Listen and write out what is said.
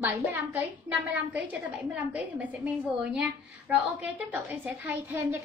75 kg, 55 kg cho tới 75 kg thì mình sẽ mang vừa nha. Rồi ok, tiếp tục em sẽ thay thêm cho.